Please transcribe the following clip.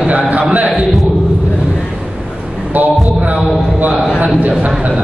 การคำแรกที่พูด บอกพวกเราว่าท่านจะพัฒนา